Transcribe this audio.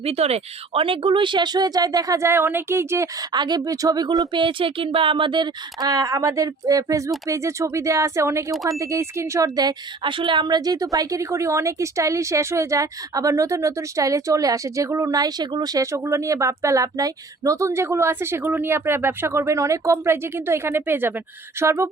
ভিতরে অনেকগুলোই শেষ হয়ে যায়, দেখা যায় অনেকেই যে আগে ছবিগুলো পেয়েছে কিংবা আমাদের ফেসবুক পেজে ছবি দেওয়া আছে, অনেকে ওখান থেকে স্ক্রিনশট দেয়। আসলে আমরা যেহেতু পাইকারি করি, অনেক স্টাইলই শেষ হয়ে যায়, আবার নতুন নতুন স্টাইলে চলে আসে। যেগুলো নাই সেগুলো শেষ, ওগুলো নিয়ে ভাবতে লাভ নাই। নতুন যেগুলো আছে সেগুলো নিয়ে আপনারা ব্যবসা করবেন, অনেক কম প্রাইজে কিন্তু এখানে পেয়ে যাবেন।